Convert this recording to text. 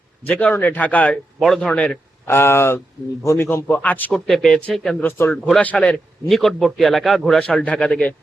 যে কারণে ঢাকায় বড় ধরনের ভূমিকম্প আঁচ করতে পেরেছে। কেন্দ্রস্থল ঘোড়াশালের নিকটবর্তী এলাকা। ঘোড়াশাল ঢাকা থেকে